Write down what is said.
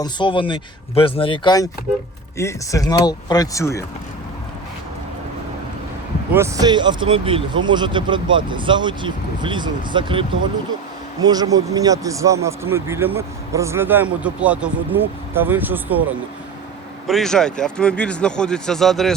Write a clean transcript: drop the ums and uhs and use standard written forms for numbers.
Збалансований, без нарікань, і сигнал працює. Ось цей автомобіль ви можете придбати за готівку, в лізинг, за криптовалюту. Можемо обмінятися з вами автомобілями. Розглядаємо доплату в одну та в іншу сторону. Приїжджайте, автомобіль знаходиться за адресою.